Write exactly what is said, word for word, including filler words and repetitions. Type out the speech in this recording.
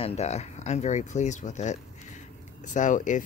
And uh, I'm very pleased with it. So if